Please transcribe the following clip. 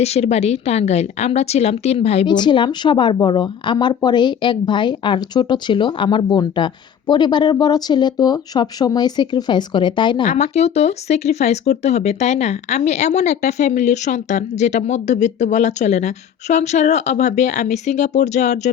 দেশের বাড়ি টাঙ্গাইল। আমরা ছিলাম তিন ভাই বোন। ছিলাম সবার বড়। আমার পরেই এক ভাই আর ছোট ছিল আমার বোনটা। পরিবারের বড় ছেলে তো সব সময় স্যাক্রিফাইস করে, তাই না? আমাকেও তো স্যাক্রিফাইস করতে হবে, তাই না? আমি এমন একটা ফ্যামিলির সন্তান যেটা মধ্যবিত্ত বলা চলে না। সংসারের অভাবে আমি সিঙ্গাপুর যাওয়ার জন্য।